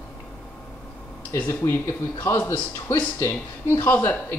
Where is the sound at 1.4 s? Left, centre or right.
Left.